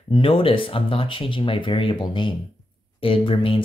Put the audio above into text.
Notice I'm not changing my variable name. It remains